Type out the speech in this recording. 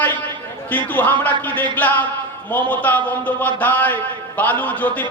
কিন্তু আমরা কি দেখলাম? মমতা বন্দ্যোপাধ্যায় বালু জ্যোতি।